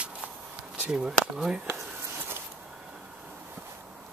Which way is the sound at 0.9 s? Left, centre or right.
Centre.